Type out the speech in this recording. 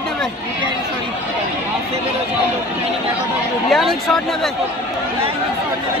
নেবে, Yannic shot নেবে।